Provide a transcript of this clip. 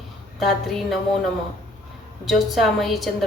धात्री नमो नमः. ज्योत्सामयी चंद्र.